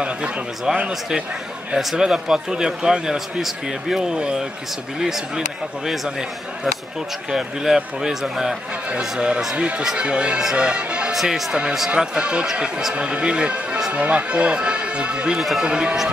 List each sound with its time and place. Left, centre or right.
0.7 s speech: centre
11.1 s speech: centre; by 15.3 s right
15.3 s speech: centre
15.6 s speech: centre